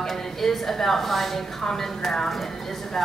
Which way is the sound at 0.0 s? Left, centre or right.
Centre.